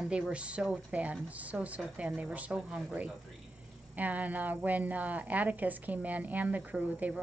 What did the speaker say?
They were so thin, so thin. They were so hungry. And when Atticus came in and the crew, they were